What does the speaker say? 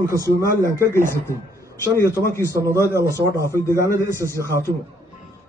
Somaliland ka geysatay 15kii sannadood ee lasoo dhaafay deegaanada SSC Khaatumo.